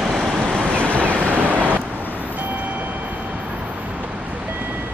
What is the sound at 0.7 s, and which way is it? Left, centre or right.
Vehicle, left.